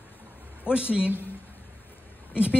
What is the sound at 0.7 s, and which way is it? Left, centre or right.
Speech, right.